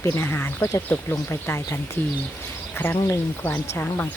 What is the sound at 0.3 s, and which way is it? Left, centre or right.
Speech, left.